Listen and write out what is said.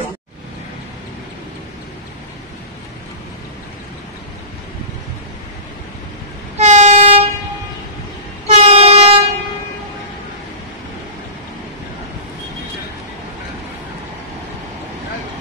(no speech)